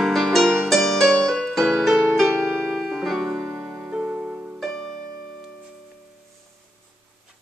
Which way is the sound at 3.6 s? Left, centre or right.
Right.